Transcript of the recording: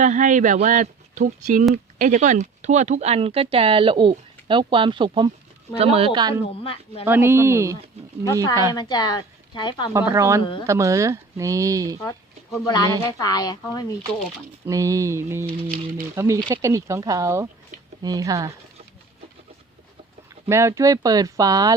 ให้แบบว่าทุกชิ้น เอ๊ะเดี๋ยวก่อนทั่วทุกอันก็จะระอุ แล้วความสุกพร้อม เสมอกัน เหมือนเราอบขนมอ่ะเหมือน อ๋อนี่ เราอบขนมอะเพราะไฟ นี่ค่ะ มันจะใช้ความ ความร้อนเสมอ นี่ เพราะคนโบราณเขาใช้ไฟอะเขาไม่มีตัวอบอ่ะ นี่นี่นี่นี่นี่เขามีเทคนิคของเขา นี่ค่ะ แมวช่วยเปิดฝา